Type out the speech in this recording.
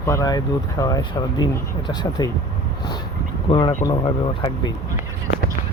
পাড়ায়, দুধ খাওয়ায়, সারাদিন এটার সাথেই কোনো না কোনোভাবে ও থাকবেই।